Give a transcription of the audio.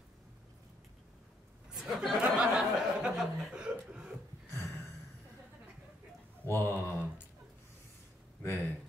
와, 네.